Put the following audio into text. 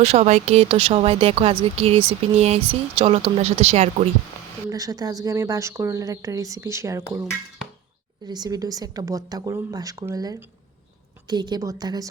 সবাইকে। তো সবাই দেখো আজকে কি রেসিপি নিয়ে আইছি, চলো তোমরা সাথে শেয়ার করি। তোমরা সাথে আজকে আমি বাঁশকরলের একটা রেসিপি শেয়ার করুম। রেসিপিটা হচ্ছে একটা ভর্তা করুম বাঁশকরলের। কে কে ভর্তা খাইছো?